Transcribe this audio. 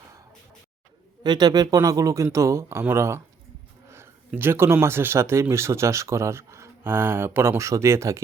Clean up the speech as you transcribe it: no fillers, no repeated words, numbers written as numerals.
এই টাইপের পোনাগুলো কিন্তু আমরা যে কোনো মাছের সাথে মিশ্র চাষ করার পরামর্শ দিয়ে থাকি।